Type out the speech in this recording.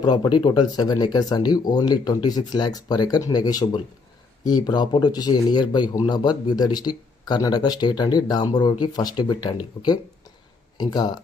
Property total 7 acres అండి. Only 26 lakhs per acre, negotiable. ఈ property వచ్చేసి near by Humnabad, Bidar district, Karnataka state అండి. డాంబర్ రోడ్కి first bit అండి. ఓకే, ఇంకా.